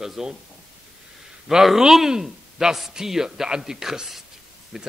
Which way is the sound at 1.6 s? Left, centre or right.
Centre.